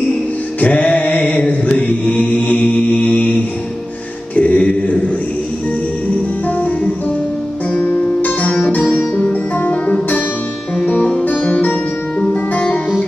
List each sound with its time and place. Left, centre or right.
0.6 s mantra: left
4.4 s mantra: left
7.7 s music: left